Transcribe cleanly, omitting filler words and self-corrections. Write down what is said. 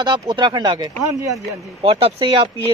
आप उत्तराखंड आ गए? हाँ जी, हाँ जी, हाँ जी। और तब से ही आप ये